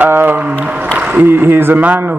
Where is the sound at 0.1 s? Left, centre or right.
Right.